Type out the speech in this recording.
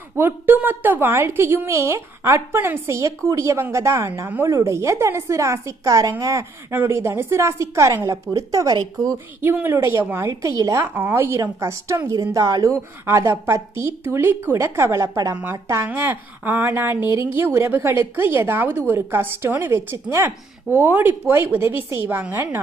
ஒட்டுமொத்த வாழ்க்கையுமே அர்ப்பணம் செய்யக்கூடியவங்க தான் நம்மளுடைய தனுசு ராசிக்காரங்க. நம்மளுடைய தனுசு ராசிக்காரங்களை பொறுத்த வரைக்கும் இவங்களுடைய வாழ்க்கையில 1000 கஷ்டம் இருந்தாலும் அதை பத்தி துளி கூட கவலைப்பட மாட்டாங்க. ஆனா நெருங்கிய உறவுகளுக்கு ஏதாவது ஒரு கஷ்டம்னு வச்சுக்கோங்க, ஓடி போய் உதவி செய்வாங்க.